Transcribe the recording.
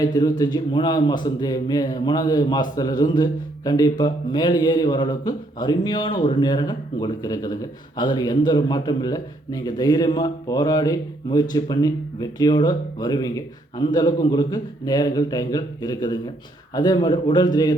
2025 மூணாவது மாதம், மூணாவது மாதத்துலேருந்து கண்டிப்பாக மேலே ஏறி வர அளவுக்கு அருமையான ஒரு நேரங்கள் உங்களுக்கு இருக்குதுங்க. அதில் எந்த ஒரு மாற்றமும் இல்லை. நீங்கள் தைரியமாக போராடி முயற்சி பண்ணி வெற்றியோடு வருவீங்க. அந்த அளவுக்கு உங்களுக்கு நேரங்கள் டைங்கள் இருக்குதுங்க. அதே மாதிரி உடல்.